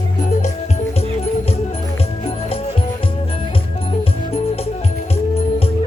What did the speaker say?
(no speech)